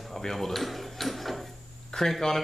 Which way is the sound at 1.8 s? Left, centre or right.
Centre.